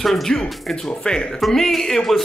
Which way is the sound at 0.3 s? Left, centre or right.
Centre.